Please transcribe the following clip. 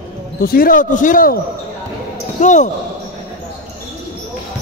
2-0, 2-0. 2.